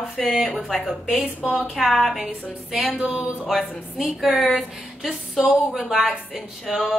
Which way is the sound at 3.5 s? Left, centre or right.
Centre.